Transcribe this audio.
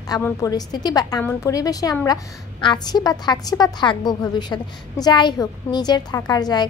এমন পরিস্থিতি বা এমন পরিবেশে আমরা আছি বা থাকছি বা থাকবো ভবিষ্যতে। যাই হোক, নিজের থাকার জায়গা।